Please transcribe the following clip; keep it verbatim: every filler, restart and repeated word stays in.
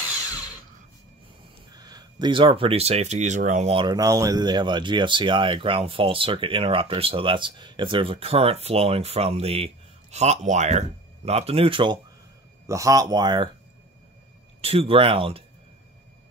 These are pretty safe to use around water. Not only do they have a G F C I, a ground fault circuit interrupter, so that's if there's a current flowing from the hot wire, not the neutral, the hot wire to ground,